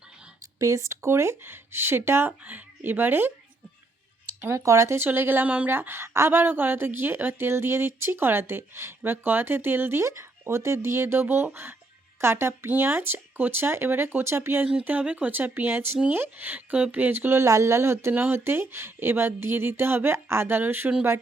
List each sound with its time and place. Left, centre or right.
0.6 s a woman's voice: right
4.5 s a woman's voice: right
14.8 s a woman's voice: centre
18.1 s a woman's voice: right